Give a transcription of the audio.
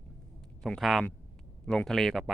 สงคราม ลงทะเลต่อไป